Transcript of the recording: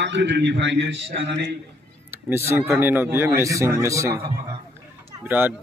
गोदोनिफ्रायनो सि दानानै। मिसिंफोरनि न' बियो, मिसिं बिराद।